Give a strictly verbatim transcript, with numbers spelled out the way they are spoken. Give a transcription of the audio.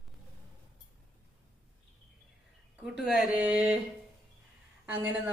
കൂട്ടുകാരെ, അങ്ങനെ.